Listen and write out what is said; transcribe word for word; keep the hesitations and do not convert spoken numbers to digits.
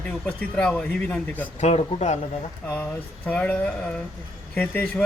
उपस्थित राहावं ही विनंती करतो. स्थळ कुठं आलं दादा? अ, स्थळ अ, खेतेश्वर.